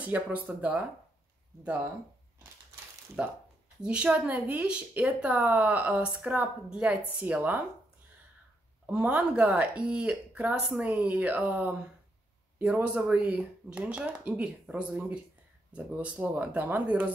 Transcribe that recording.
Я просто да, да, да. Еще одна вещь – это скраб для тела. Манго и красный и розовый ginger, имбирь, розовый имбирь, забыла слово. Да, манго и розовый.